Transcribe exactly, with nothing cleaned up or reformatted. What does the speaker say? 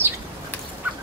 (no speech)